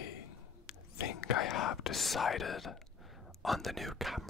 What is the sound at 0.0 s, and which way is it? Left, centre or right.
Whispering, left.